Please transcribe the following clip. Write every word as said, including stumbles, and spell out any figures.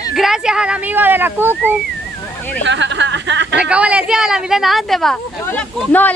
Gracias al amigo de la Cucu. ¿Cómo le decían a la Milena antes, va? No,